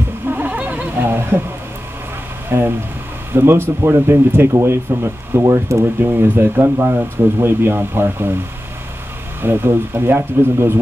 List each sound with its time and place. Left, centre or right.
0.3 s honk: right
1.0 s speech: right
2.5 s speech: right
5.4 s speech: right
6.0 s speech: right
9.4 s speech: right